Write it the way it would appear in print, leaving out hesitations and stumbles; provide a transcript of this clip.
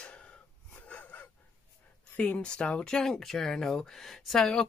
Theme style junk journal. So I've